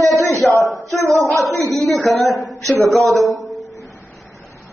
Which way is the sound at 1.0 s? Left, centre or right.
Right.